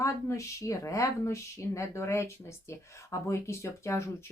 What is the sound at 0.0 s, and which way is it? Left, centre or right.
Speech, left.